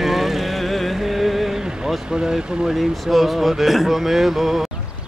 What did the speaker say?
Аминь. Господи, помолимся. Господи, помилуй.